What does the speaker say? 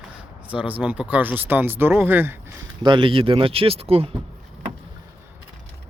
Зараз вам покажу стан з дороги. Далі їде на чистку.